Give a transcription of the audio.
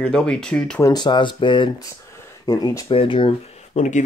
There'll be two twin size beds in each bedroom. I want to give